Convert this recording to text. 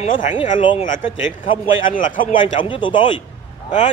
Nói thẳng với anh luôn là cái chuyện không quay anh là không quan trọng với tụi tôi. Đó.